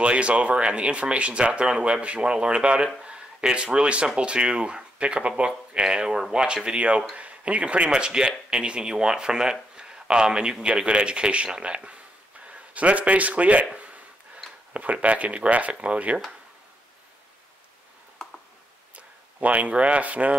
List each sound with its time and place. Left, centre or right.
0.0 s speech: right
14.7 s speech: right
18.9 s speech: right